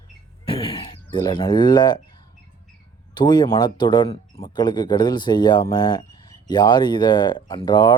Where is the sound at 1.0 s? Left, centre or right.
Centre.